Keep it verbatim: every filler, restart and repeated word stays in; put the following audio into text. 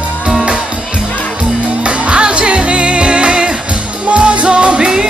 Algérie, Mozambique.